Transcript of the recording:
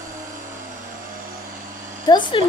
Dat is de